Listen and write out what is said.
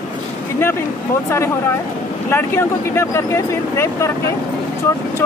Kidnapping बहुत सारे हो रहा है। लड़कियों को किडनैप करके फिर रेप करके छोड़।